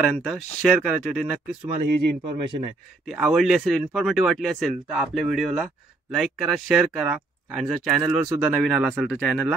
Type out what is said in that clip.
पर्यंत शेअर करायची होती. नक्कीच तुम्हाला ही जी इन्फॉर्मेशन आहे ती आवडली असेल, इन्फॉर्मेटिव्ह वाटली असेल तर आपल्या व्हिडिओला लाईक करा, शेअर करा आणि जर चॅनलवर सुद्धा नवीन आला असेल तर चॅनलला.